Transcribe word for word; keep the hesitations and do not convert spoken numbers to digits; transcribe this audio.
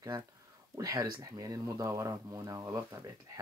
كان والحارس الحميري، المداوره والمناوبه بطبيعة الحال.